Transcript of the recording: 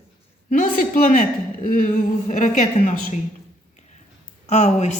Носик планети, ракети нашої. А ось.